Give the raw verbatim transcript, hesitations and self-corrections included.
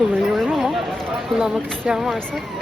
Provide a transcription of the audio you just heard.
Kullanıyorum ama kullanmak isteyen varsa.